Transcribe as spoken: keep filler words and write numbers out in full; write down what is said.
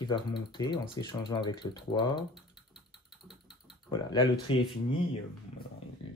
Il va remonter en s'échangeant avec le trois. Voilà, là le tri est fini.